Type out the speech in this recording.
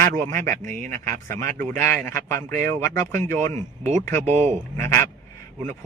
ค่ารวมให้แบบนี้นะครับ สามารถดูได้นะครับ ความเร็ววัดรอบเครื่องยนต์ boost เทอร์โบนะครับอุณหภูมิ